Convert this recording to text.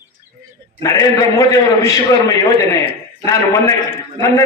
ನರೇಂದ್ರ ಮೋದಿ ಅವರ ವಿಶ್ವಕರ್ಮ ಯೋಜನೆ ನಾನು ಮೊನ್ನೆ ನನ್ನ.